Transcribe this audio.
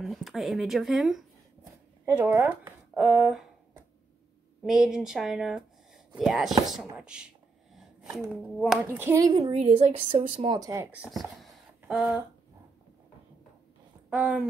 An image of him. Hedorah. Made in China. Yeah, it's just so much. If you want, you can't even read it. It's like so small text.